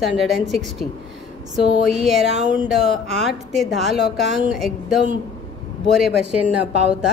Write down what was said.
660. सो ही around 8 ते 10 लोकांक एकदम बरे भशेन पावता.